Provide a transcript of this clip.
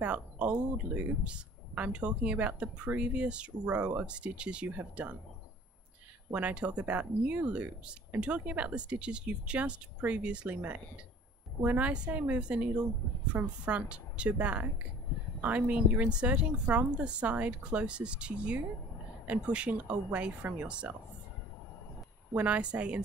About old loops, I'm talking about the previous row of stitches you have done. When I talk about new loops, I'm talking about the stitches you've just previously made. When I say move the needle from front to back, I mean you're inserting from the side closest to you and pushing away from yourself. When I say